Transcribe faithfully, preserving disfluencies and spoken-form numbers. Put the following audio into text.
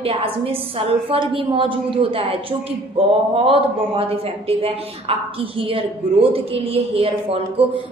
प्याज में सल्फर भी मौजूद होता है जो कि बहुत बहुत इफेक्टिव है आपकी हेयर ग्रोथ के लिए, हेयर फॉल को।